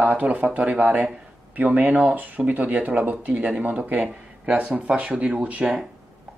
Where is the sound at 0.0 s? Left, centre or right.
Right.